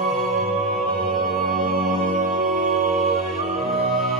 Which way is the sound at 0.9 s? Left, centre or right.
Right.